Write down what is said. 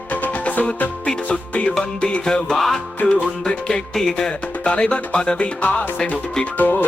சுத்தி சுத்தி வந்தீக, வாக்கு ஒன்று கேட்டீக, தலைவர் பதவி ஆசை முத்தி.